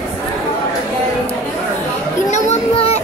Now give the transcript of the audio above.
You know what?